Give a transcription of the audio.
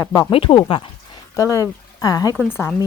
บอกไม่ถูกอ่ะ ก็เลยให้คุณสามี